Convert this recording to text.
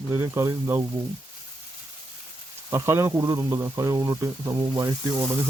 എന്തായാലും കറി ഇതാവും പോകും. തക്കാളിയാണ് കൂടുതൽ ഇടേണ്ടത്. തക്കാളി കൂടുതലിട്ട് സംഭവം വഴറ്റി ഉടഞ്ഞ്.